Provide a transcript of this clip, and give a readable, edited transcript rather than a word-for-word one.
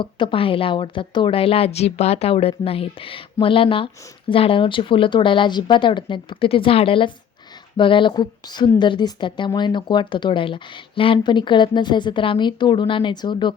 फक्त पाहायला आवडतात, तोडायला अजिबात आवडत नाहीत. मला ना झाडांवरची फुलं तोडायला अजिबात आवडत नाहीत. फक्त ते झाडालाच बघायला खूप सुंदर दिसतात, त्यामुळे नको वाटतं तोडायला. लहानपणी कळत नसायचं तर आम्ही तोडून आणायचो.